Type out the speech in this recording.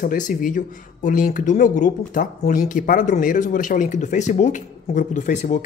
Desse vídeo o link do meu grupo, tá? O link para droneiros, eu vou deixar o link do Facebook, o grupo do Facebook.